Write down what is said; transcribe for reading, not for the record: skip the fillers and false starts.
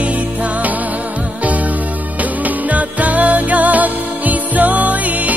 Nung natagak isoy.